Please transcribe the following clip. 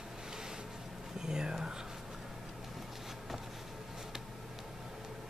Yeah.